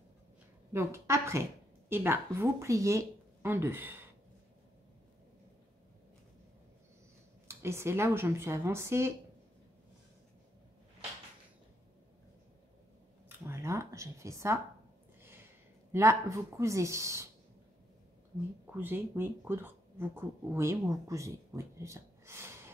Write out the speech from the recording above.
Donc après, eh ben, vous pliez en deux. Et c'est là où je me suis avancée. Voilà, j'ai fait ça. Là, vous cousez. Oui, cousez, oui, coudre. Oui, vous cousez, oui, c'est ça.